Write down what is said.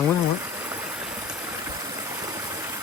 างนู้นทางนู้น